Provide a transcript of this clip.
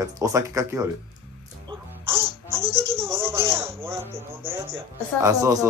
お酒かけよる。あ、あの時のお酒や。もらって飲んだやつや。あ、そうそう。